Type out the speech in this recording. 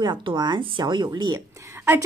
要短小有力。哎，这。